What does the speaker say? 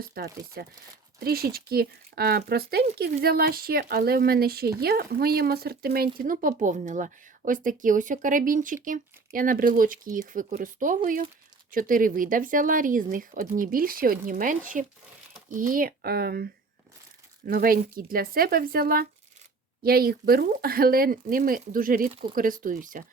Користатися. Трішечки простеньких взяла ще, але в мене ще є в моєму асортименті, ну, поповнила. Ось такі ось карабінчики. Я на брелочки їх використовую. Чотири вида взяла різних, одні більші, одні менші. І новенькі для себе взяла. Я їх беру, але ними дуже рідко користуюся.